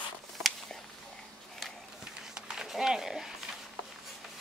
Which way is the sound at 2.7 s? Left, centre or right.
Centre.